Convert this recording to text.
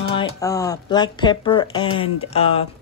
My black pepper and